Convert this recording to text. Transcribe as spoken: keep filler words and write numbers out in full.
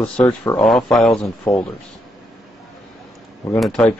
A search for all files and folders. We're going to type